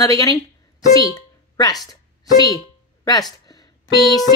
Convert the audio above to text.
The beginning, C, rest, C, rest, B, C.